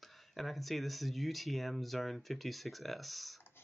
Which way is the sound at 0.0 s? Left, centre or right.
Centre.